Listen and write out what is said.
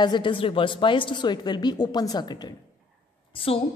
As it is reverse biased, so it will be open circuited. So